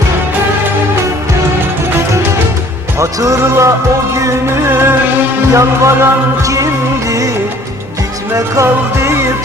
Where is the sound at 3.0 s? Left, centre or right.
Right.